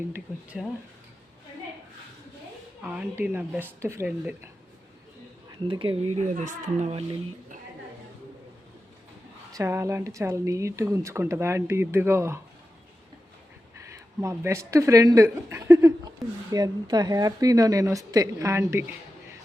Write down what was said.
ఇంటికి వచ్చా. ఆంటీ నా బెస్ట్ ఫ్రెండ్, అందుకే వీడియో తీస్తున్నా. వాళ్ళ ఇల్లు చాలా అంటే చాలా నీట్గా ఉంచుకుంటుంది ఆంటీ. ఇదిగో మా బెస్ట్ ఫ్రెండ్. ఎంత హ్యాపీనో నేను వస్తే ఆంటీ.